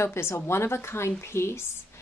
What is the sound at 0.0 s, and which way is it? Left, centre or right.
A woman's voice, left.